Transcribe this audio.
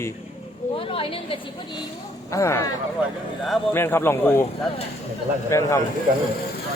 โอ้100ก็สิพอดีอยู่ แม่นครับลองกู แม่นครับ กัน